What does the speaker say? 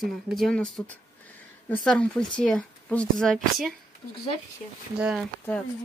Где у нас тут на старом пульте пуск записи? Пуск записи? Да, так.